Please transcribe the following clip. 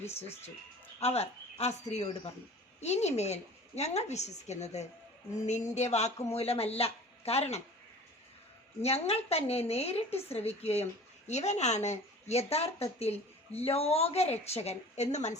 വിശ്വസിച്ചു. അവർ ആ സ്ത്രീയോട് പറഞ്ഞു, ഇനിമേൽ ഞങ്ങൾ വിശ്വസിക്കുന്നത് നിന്റെ വാക്കുമൂലമല്ല, കാരണം ഞങ്ങൾ തന്നെ നേരിട്ട് ശ്രവിക്കുകയും ഇവനാണ് യഥാർത്ഥത്തിൽ ലോകരക്ഷകൻ എന്ന്.